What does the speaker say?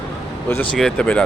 Özə siqaret də belədir.